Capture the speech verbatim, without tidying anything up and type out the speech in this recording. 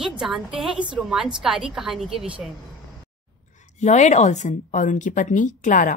ये जानते हैं इस रोमांचकारी कहानी के विषय में। लॉयड ऑल्सन और उनकी पत्नी क्लारा।